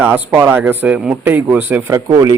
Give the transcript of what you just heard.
அஸ்பாராகஸ், முட்டைகோசு, broccoli,